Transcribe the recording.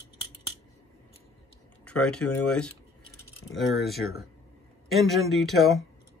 Try to anyways. There is your engine detail.